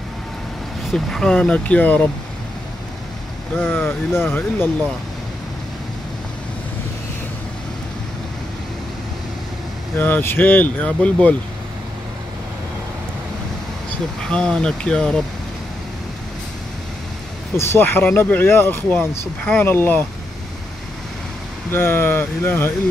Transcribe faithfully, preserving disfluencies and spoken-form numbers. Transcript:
سبحانك يا رب، لا إله إلا الله. يا شهيل يا بلبل، سبحانك يا رب. في الصحراء نبع يا إخوان، سبحان الله، لا إله إلا.